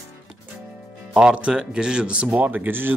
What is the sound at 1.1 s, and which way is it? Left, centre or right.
Speech, centre.